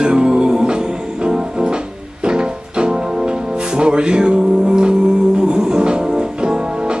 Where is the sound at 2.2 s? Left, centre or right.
Right.